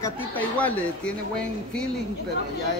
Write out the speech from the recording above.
Catita igual, tiene buen feeling, pero ya